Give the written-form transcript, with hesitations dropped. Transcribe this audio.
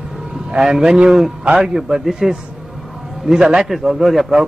And when you argue, but these are letters, although they are Prabhupada.